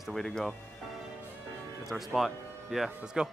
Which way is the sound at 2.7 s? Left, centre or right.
Centre.